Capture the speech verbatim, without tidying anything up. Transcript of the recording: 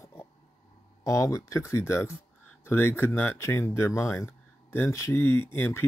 all with pixie dust, so they could not change their mind. Then she and Peter.